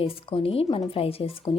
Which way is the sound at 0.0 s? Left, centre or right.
Left.